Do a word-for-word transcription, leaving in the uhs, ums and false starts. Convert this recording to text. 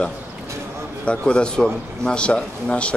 Tako da su naša, naša